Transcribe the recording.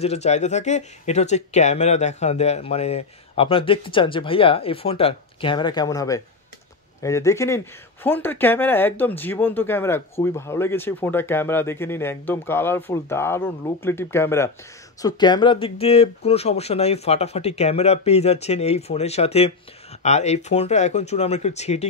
যেটা চাহিদা থাকে এটা হচ্ছে ক্যামেরা দেখা, মানে আপনারা দেখতে চান যে ভাইয়া এই ফোনটার ক্যামেরা কেমন হবে। এই যে দেখে নিন ফোনটার ক্যামেরা, একদম জীবন্ত ক্যামেরা, খুবই ভালো লেগেছে ফোনটার ক্যামেরা। দেখে নিন একদম কালারফুল, দারুণ লুকলেটিভ ক্যামেরা। সো ক্যামেরার দিক দিয়ে কোনো সমস্যা নাই, ফাটাফাটি ক্যামেরা পেয়ে যাচ্ছেন এই ফোনের সাথে। আর এই ফোনটা এখন চলুন আমরা একটু সেটিং।